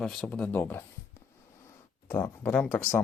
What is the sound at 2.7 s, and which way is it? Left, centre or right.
Speech, left.